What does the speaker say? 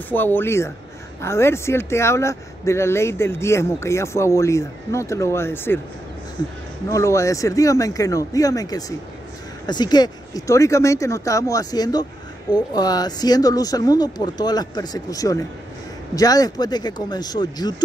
Fue abolida. A ver si él te habla de la ley del diezmo que ya fue abolida. No te lo va a decir. No lo va a decir. Dígame que no, dígame que sí. Así que históricamente no estábamos haciendo luz al mundo por todas las persecuciones. Ya después de que comenzó YouTube,